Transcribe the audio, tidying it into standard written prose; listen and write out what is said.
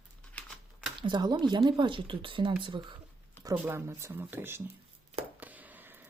Загалом я не бачу тут фінансових проблем на цьому тижні.